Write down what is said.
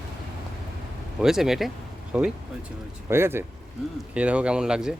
হয়েছে মেটে সবই? হয়েছে হয়েছে। হয়ে গেছে? খেয়ে দেখো কেমন লাগছে।